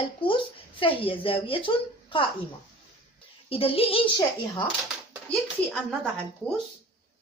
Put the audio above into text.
الكوس فهي زاوية قائمة. إذا لإنشائها يكفي أن نضع الكوس.